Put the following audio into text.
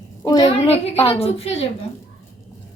ও এগুলো রেখে গেলে পাগল। চুপসে যাবে।